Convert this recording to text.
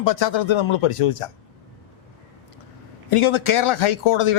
പശ്ചാത്തലത്തിൽ നമ്മൾ പരിശോധിച്ചാൽ എനിക്കൊന്ന് കേരള ഹൈക്കോടതിയുടെ